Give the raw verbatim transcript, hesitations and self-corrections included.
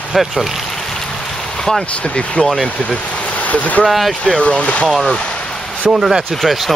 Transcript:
Petrol constantly flowing into the... There's a garage there around the corner. Sooner that's addressed now.